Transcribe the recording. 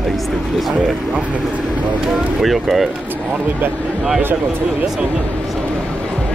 Like, he's stupid as fuck. I'm finna go to the car, bro. Where your car at? All the way back. All right, so look.